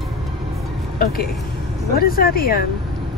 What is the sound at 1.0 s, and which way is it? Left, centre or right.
A woman's voice, left.